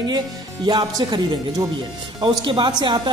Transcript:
या आपसे खरीदेंगे, जो भी है। और उसके बाद से आता